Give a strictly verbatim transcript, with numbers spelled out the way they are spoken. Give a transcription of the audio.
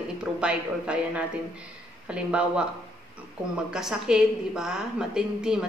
I-provide or kaya natin, halimbawa, kung magkasakit, di ba? Matindi,